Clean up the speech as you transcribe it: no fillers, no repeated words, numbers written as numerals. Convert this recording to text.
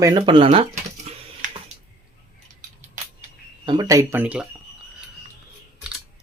என்ன பண்ணலான்னா நம்ம டைட் பண்ணிக்கலாம்.